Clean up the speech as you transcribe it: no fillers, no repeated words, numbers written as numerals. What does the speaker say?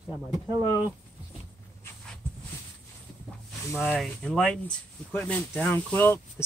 Got my pillow, my Enlightened Equipment down quilt.